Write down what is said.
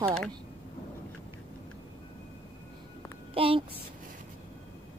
Color. Thanks.